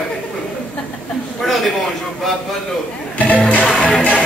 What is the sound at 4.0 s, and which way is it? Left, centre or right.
Music, left.